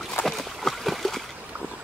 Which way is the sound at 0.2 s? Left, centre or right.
Centre.